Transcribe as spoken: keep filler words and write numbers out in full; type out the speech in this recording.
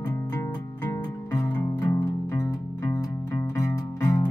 (no speech)